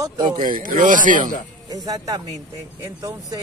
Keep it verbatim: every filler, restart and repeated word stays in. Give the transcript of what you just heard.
Ok, ellos decían. Exactamente. Entonces.